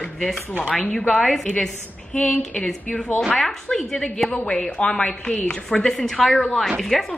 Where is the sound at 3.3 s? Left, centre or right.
Centre.